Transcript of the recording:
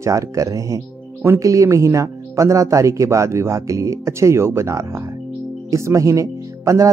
विचार कर रहे हैं, उनके लिए महीना 15 तारीख के बाद विवाह के लिए अच्छे योग बना रहा है। इस महीने 15